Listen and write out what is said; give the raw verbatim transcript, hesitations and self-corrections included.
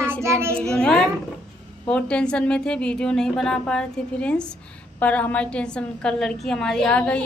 इसलिए हम वीडियो नहीं, बहुत टेंशन में थे, वीडियो नहीं बना पाए थे फ्रेंड्स। पर हमारी टेंशन कल लड़की हमारी आ गई।